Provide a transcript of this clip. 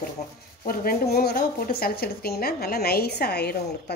இருக்கும். ஒரு 2-3 தடவை போட்டு சலிச்சு எடுத்துட்டிங்கன்னா நல்லா நைஸாக ஆயிரும் உங்களுக்கு.